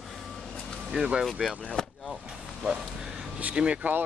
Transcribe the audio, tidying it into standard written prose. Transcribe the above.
Either way, we'll be able to help you out. But just give me a call.